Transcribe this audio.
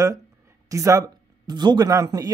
Dieser sogenannten